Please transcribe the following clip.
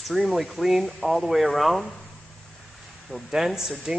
Extremely clean all the way around. No dents or dings.